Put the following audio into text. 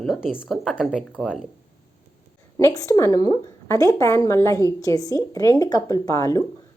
తీసుకొని పక్కన పెట్టుకోవాలి. నెక్స్ట్ మనము అదే ప్యాన్ మళ్ళీ హీట్ చేసి 2 కప్పులు పాలు,